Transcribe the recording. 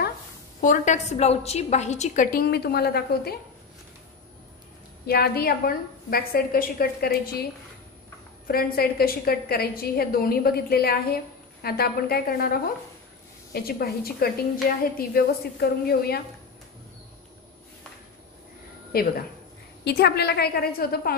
4 Tux ब्लाऊजची बाहीची cutting मी तुम्हाला दाखवते. याआधी आपण बॅक साईड कशी कट करायची, फ्रंट साईड कशी कट करायची हे दोन्ही बघितलेले आहे. आता आपण काय करणार आहोत, याची बाहीची कटिंग जी आहे ती व्यवस्थित करून घेऊया. हे बघा, इथे आपल्याला काय करायचं होतं,